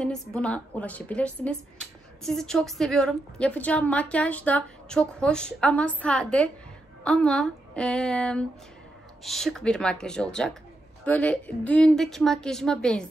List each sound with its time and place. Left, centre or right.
0.0 s a woman's voice: centre